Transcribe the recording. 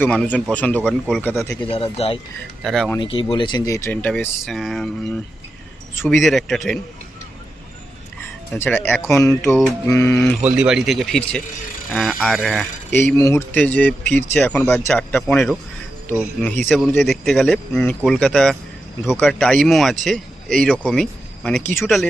মানুষজন পছন্দ করেন। কলকাতা থেকে যারা যায় তারা অনেকেই বলেছেন যে এই ট্রেনটা বেশ সুবিধের একটা ট্রেন। তাছাড়া এখন তো হলদিবাড়ি থেকে ফিরছে, আর এই মুহূর্তে যে ফিরছে এখন বাজছে 8:15। তো হিসেব অনুযায়ী দেখতে গেলে কলকাতা ঢোকার টাইমও আছে এই রকমই, মানে কিছুটা লেট।